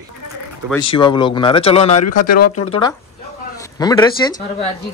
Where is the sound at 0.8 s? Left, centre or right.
Centre.